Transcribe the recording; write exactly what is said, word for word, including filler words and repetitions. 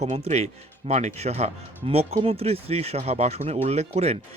মুখ্যমন্ত্রী মানিক সাহা। মুখ্যমন্ত্রী শ্রী সাহা ভাষণে উল্লেখ করেন।